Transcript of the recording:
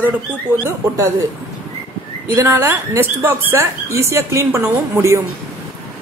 அதோட பூப்பு வந்து ஒட்டாது. இதனால் நெஸ்ட் பாக்ஸை ஈஸியாக க்ளீன் பண்ணவும் முடியும்.